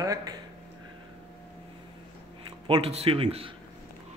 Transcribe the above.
Back. Vaulted ceilings.